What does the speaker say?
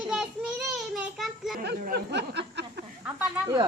Iyo.